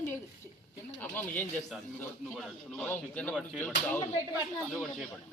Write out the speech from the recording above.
అమ్మమ్మ ఏం చేస్తాను? నువ్వు కూడా అమ్మమ్మ చిన్నప్పుడు తెలుసు, అవును. నువ్వు కూడా చేపట్టు.